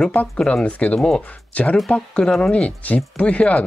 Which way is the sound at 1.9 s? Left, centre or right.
Left.